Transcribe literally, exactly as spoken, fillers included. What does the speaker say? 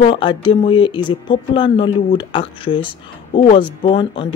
Ademoye is a popular Nollywood actress who was born on the